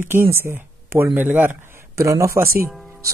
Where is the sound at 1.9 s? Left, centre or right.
Right.